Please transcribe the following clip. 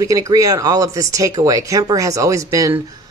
We can agree on all of this takeaway. Kemper has always been